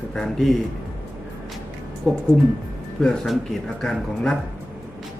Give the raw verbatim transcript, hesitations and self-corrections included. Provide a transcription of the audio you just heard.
สถานที่ ควบคุมเพื่อสังเกตอาการของรัฐ